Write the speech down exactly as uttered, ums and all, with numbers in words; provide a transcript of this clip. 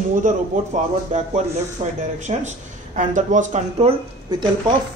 Move the robot forward, backward, left, right directions, and that was controlled with help of.